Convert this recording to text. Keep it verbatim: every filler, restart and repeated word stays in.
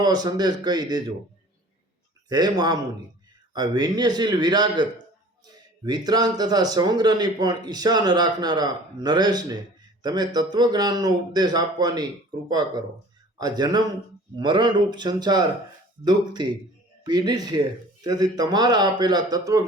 સંદેશ કહી દેજો. હે મહામુનિ, આ વિનયશીલ, વિરાગત, વિતરાગ તથા સંગ્રહની પણ ઈચ્છા ન રાખનારા નરેશને તમે તત્વજ્ઞાનનો ઉપદેશ આપવાની કૃપા કરો. આ જન્મ મરણરૂપ સંસાર દુઃખથી પીડિત છે, તેથી તમારા આપેલા તત્વ.